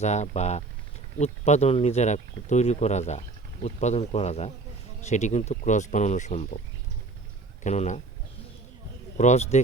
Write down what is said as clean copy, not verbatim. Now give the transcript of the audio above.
বা উৎপাদন নিজেরা তৈরি করা যায়, উৎপাদন করা যায়, সেটি কিন্তু ক্রস বানানো সম্ভব। কেননা ক্রস।